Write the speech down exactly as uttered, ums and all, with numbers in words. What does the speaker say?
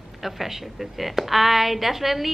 A pressure cooker. I definitely.